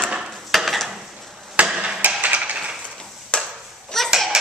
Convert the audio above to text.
Listen!